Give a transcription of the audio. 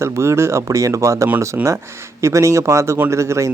வீடு அப்படி என்று பார்த்தோம்னு சொன்னால், இப்போ நீங்கள் பார்த்து கொண்டிருக்கிற.